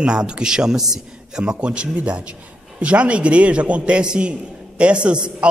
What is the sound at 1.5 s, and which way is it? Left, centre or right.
A man's voice, right.